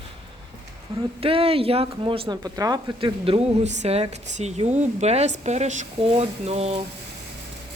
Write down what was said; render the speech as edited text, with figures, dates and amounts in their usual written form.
Про те, як можна потрапити в другу секцію безперешкодно.